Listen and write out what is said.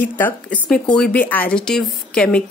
तक इसमें कोई भी एडिटिव, केमिकल।